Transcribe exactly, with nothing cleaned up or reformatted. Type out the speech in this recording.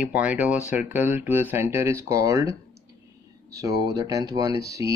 Point of a circle to the center is called. So the tenth one is C.